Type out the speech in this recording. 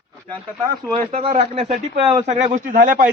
शांतता सुव्यवस्था राखण्यासाठी सगळ्या गोष्टी झाल्या पाहिजे.